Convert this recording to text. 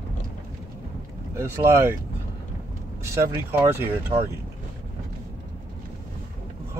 It's like 70 cars here at Target.